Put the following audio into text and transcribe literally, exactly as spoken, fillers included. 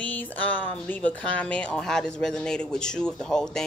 Please um leave a comment on how this resonated with you, if the whole thing.